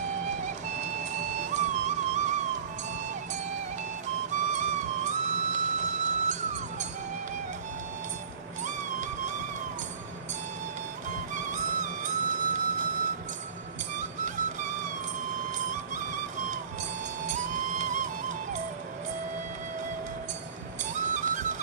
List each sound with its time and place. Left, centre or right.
1.5 s music: right
4.3 s music: right
8.6 s music: right
11.3 s music: right
13.9 s music: right
17.3 s music: right
20.9 s music: right